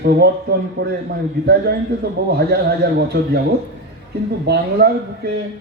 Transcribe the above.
প্রবর্তন করে, মানে গীতা জয়ন্তী তো বহু হাজার হাজার বছর যাবৎ, কিন্তু বাংলার বুকে।